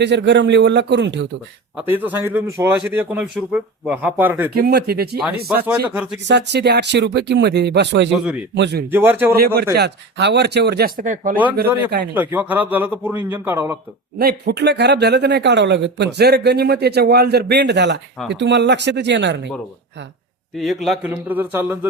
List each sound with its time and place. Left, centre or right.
0.0 s speech: right
1.7 s speech: centre
4.5 s speech: right
5.6 s speech: centre
6.2 s speech: right
8.1 s a man's voice: centre
8.5 s speech: right
8.9 s speech: centre
9.7 s speech: right
12.1 s speech: centre
14.2 s speech: right
20.8 s speech: centre